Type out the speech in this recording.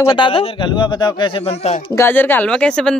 बता दो। गाजर का हलवा बताओ कैसे बनता है। गाजर का हलवा कैसे बनता?